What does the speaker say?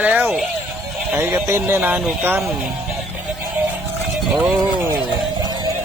แล้ว ใครก็เต้นได้นายหนูกัน โอ้